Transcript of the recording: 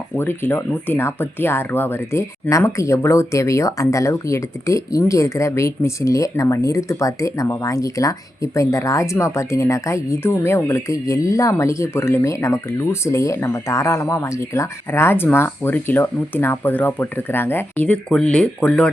ஒரு கிலோ 146 ரூபா வருது. நமக்கு எவ்வளோ தேவையோ அந்த அளவுக்கு எடுத்துகிட்டு இங்கே இருக்கிற வெயிட் மிஷின்லேயே நம்ம நிறுத்து பார்த்து நம்ம வாங்கிக்கலாம். இப்போ இந்த ராஜ்மா பார்த்தீங்கன்னாக்கா இதுவுமே உங்களுக்கு எல்லா மளிகை பொருளுமே நமக்கு லூஸ்லேயே நம்ம தாராளமாக வாங்கிக்கலாம். ராஜ்மா ஒரு கிலோ 140 ரூபா போட்டிருக்கிறாங்க. இது கொள்ளு, கொள்ளோட.